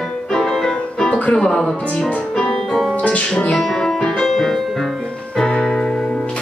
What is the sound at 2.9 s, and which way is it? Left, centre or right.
Music, left.